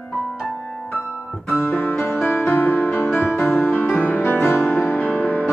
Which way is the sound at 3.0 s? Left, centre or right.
Left.